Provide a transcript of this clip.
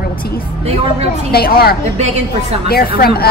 Real teeth. They are real teeth. They are. They're begging for some. They're from.